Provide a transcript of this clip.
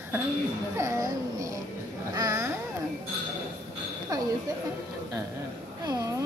Honey. Ah. How you say? Ah.